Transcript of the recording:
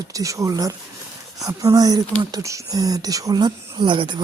Tissue holder, আপনারা এরকম একটা টিস্যু হোল্ডার লাগাতে পারেন।